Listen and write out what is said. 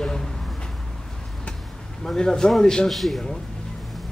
Ma nella zona di San Siro.